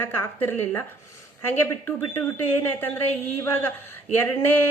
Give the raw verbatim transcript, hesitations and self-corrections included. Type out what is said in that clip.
ಆಗ್ತಿರ್ಲಿಲ್ಲ. ಹಾಗೆ ಬಿಟ್ಟು ಬಿಟ್ಟು ಬಿಟ್ಟು ಏನಾಯ್ತಂದ್ರೆ, ಇವಾಗ ಎರಡನೇ.